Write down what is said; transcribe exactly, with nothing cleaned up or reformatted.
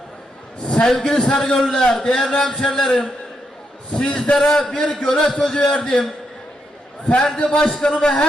Sevgili Sarıgöller, değerli hemşerilerim, sizlere bir göle sözü verdim. Ferdi Başkanı ve her